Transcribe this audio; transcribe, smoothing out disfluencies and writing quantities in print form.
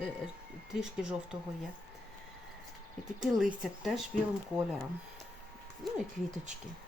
Трішки жовтого є. І такі листя теж білим кольором. Ну і квіточки.